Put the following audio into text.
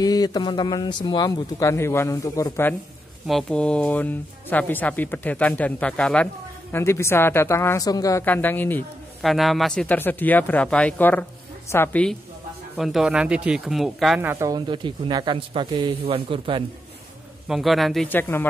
Teman-teman semua membutuhkan hewan untuk kurban maupun sapi-sapi pedetan dan bakalan, nanti bisa datang langsung ke kandang ini karena masih tersedia berapa ekor sapi untuk nanti digemukkan atau untuk digunakan sebagai hewan kurban. Monggo nanti cek nomor.